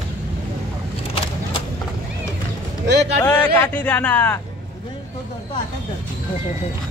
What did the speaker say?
काठी द्या ना.